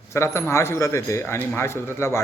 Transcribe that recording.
Sir, आता महाशिवरात्र येते आणि महाशिवरात्रीला.